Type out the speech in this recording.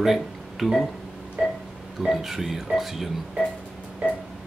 Rate 2, 2 to 3 oxygen.